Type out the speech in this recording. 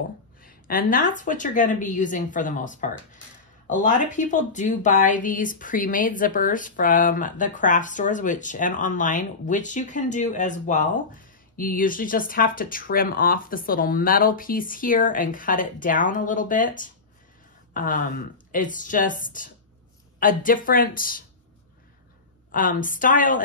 And that's what you're gonna be using for the most part. A lot of people do buy these pre-made zippers from the craft stores and online, which you can do as well. You usually just have to trim off this little metal piece here and cut it down a little bit. It's just a different style.